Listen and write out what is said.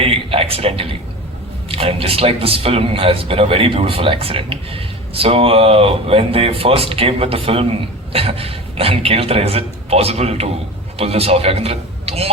Accidentally. And just like this film has been a very beautiful accident. So when they first came with the film, ನಾನು ಕೇಳ್ತಾರೆ, "Is it possible to pull this off?" ಯಾಕಂದ್ರೆ ತುಂಬ.